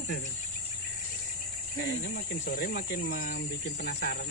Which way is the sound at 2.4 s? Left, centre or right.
Left.